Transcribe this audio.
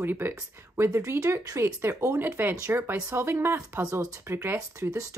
Storybooks, where the reader creates their own adventure by solving math puzzles to progress through the story.